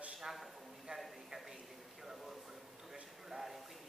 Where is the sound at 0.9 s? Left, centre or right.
Right.